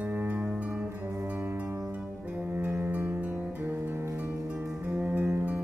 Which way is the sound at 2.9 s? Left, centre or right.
Right.